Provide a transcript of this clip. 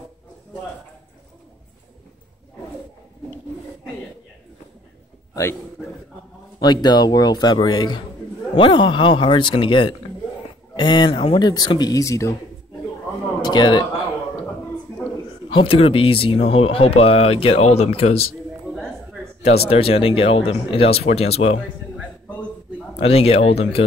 Like the Royal Fabric egg. I wonder how hard it's gonna get. And I wonder if it's gonna be easy though to get it. Hope they're gonna be easy, you know. Hope I get all of them, because 2013 I didn't get all of them. In 2014 as well. I didn't get all of them because.